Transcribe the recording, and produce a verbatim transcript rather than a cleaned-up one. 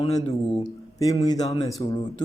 င်းတဲ့သူကိုပေးမွေးစားမယ်ဆိုလို့။